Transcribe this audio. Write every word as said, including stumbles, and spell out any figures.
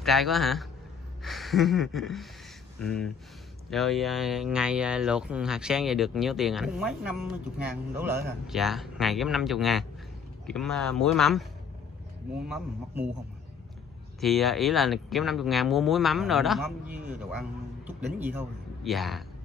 Trai quá hả? Ừ. Rồi ngày lột hạt sen vậy được nhiêu tiền anh? Mấy năm chục ngàn đổ lại hả? Dạ, ngày kiếm năm chục ngàn. Kiếm uh, muối mắm. Muối mắm mất mua không? Thì ý là kiếm năm chục ngàn mua muối mắm rồi đó. Mắm với đồ ăn chút đỉnh gì thôi. Dạ.